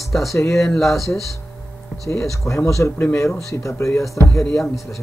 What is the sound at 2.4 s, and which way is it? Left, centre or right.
Speech, left.